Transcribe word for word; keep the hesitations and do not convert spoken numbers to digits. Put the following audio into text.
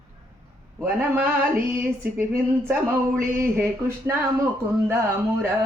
వనమాలి సిపిపించమౌళి హే Krishna Mukunda మురా.